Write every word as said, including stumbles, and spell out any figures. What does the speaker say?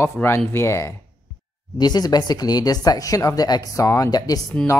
Of Ranvier. This is basically the section of the axon that is not